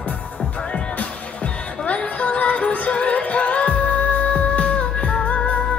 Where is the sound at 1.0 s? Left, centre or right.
Left.